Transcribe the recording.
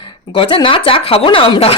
গজা না, চা খাবো না আমরা।